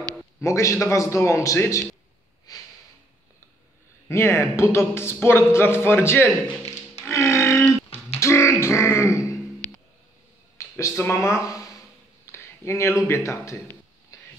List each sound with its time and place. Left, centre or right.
0.4 s a man's voice: left
4.1 s speech: left
7.0 s music: left
8.2 s grunt: left
10.8 s speech: left
12.3 s a sound: left
13.1 s a man's voice: left
14.1 s a sound: left